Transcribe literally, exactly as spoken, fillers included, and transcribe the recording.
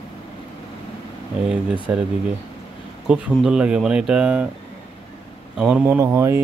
এই যে চারিদিকে খুব সুন্দর লাগে, মানে এটা আমার মনে হয়।